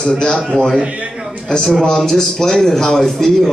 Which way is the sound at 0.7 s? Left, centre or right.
Right.